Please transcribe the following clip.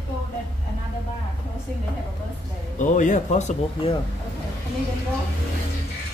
Go that another bar closing, they have a birthday. Oh yeah, possible. Yeah. Okay, can you then go?